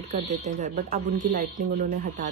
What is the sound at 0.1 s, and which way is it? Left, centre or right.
Speech, centre.